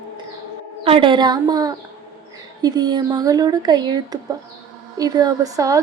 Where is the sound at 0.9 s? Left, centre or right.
Right.